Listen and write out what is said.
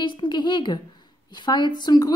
Nächsten Gehege. Ich fahre jetzt zum